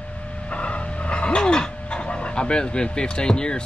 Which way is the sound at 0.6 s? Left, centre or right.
Left.